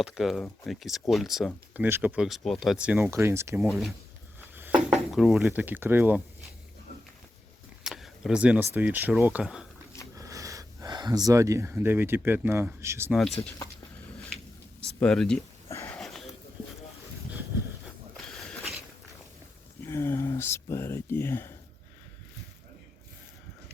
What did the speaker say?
Якісь кольця, книжка по експлуатації на українській мові. Круглі такі крила. Резина стоїть широка. Ззаді 9,5 на 16. Спереді. Спереді.